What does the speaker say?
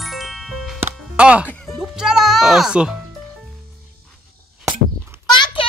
아! 높잖아. 알았어.